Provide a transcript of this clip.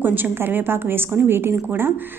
కొంచెం కరివేపాకు వేసుకొని వీటిని కూడా